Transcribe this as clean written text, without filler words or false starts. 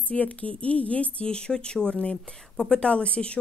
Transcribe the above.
Расцветки и есть еще черные. Попыталась еще